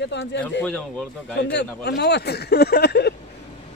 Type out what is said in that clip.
এখন কই যাবো বলো তো, গাড়ি না পারলে।